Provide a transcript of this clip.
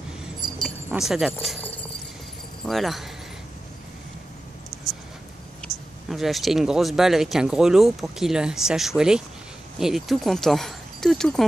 On s'adapte. Voilà. J'ai acheté une grosse balle avec un grelot pour qu'il sache où elle est. Et il est tout content. Tout, tout content.